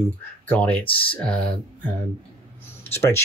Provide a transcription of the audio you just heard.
got its spreadsheet.